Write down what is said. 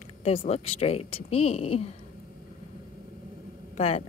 Those look straight to me, but